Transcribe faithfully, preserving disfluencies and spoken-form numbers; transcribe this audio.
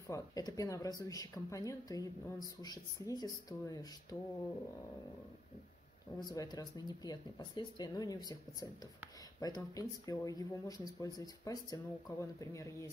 Это пенообразующий компонент, и он сушит слизистую, что вызывает разные неприятные последствия, но не у всех пациентов. Поэтому, в принципе, его можно использовать в пасте, но у кого, например, есть